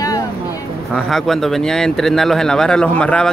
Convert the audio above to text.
Ajá, cuando venían a entrenarlos en la barra los amarraban.